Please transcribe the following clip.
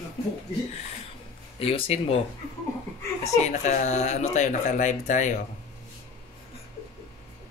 Ayusin mo. Kasi naka live tayo.